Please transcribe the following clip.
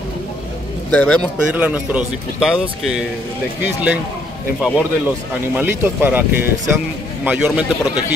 Debemos pedirle a nuestros diputados que legislen en favor de los animalitos para que sean mayormente protegidos.